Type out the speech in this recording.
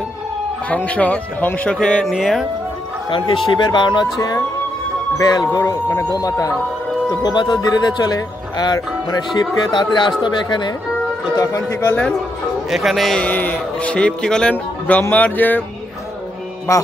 হংসকে নিয়ে, কারণ কি শিবের বাহন হচ্ছে বেল, গরু মানে গোমাতা। তো গোমাতা ধীরে ধীরে চলে, আর মানে শিবকে তাড়াতাড়ি আসতে হবে এখানে। তো তখন কি করলেন, এখানে শিব কি করলেন, ব্রহ্মার যে